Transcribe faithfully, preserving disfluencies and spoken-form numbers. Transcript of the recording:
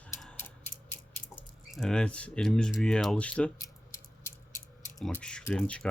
Evet, elimiz büyüye alıştı. Ama küçüklerini çıkar.